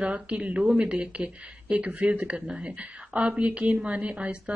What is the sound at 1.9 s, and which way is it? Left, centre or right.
Speech, right.